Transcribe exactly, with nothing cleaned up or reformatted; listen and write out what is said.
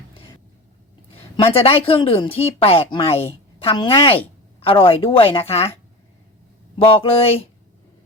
มันจะได้เครื่องดื่มที่แปลกใหม่ทำง่ายอร่อยด้วยนะคะ บอกเลย